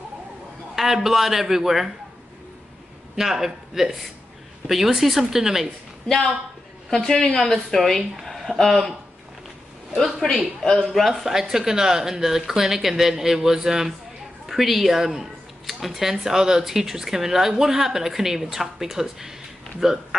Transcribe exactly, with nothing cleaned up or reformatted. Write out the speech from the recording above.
I had blood everywhere. Not this, but you will see something amazing. Now, continuing on the story, um, it was pretty um, rough. I took in the, in the clinic, and then it was um, pretty um, intense. All the teachers came in like, what happened? I couldn't even talk because the.